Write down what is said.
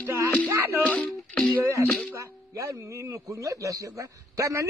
Tano iyo ya suga, yani mimi kunywa siga. Tamani.